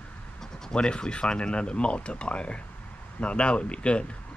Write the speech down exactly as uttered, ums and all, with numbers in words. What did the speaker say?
What if we find another multiplier? Now that would be good.